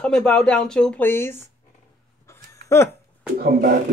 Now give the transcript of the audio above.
Come and bow down too, please. Come back.